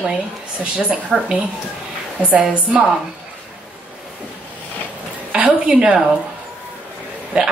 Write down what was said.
So she doesn't hurt me, and says, "Mom, I hope you know that